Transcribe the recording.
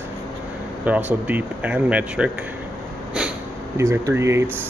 They're also deep and metric. These are 3/8.